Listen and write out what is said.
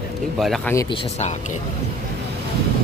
Diba? Nakangiti siya sa akin.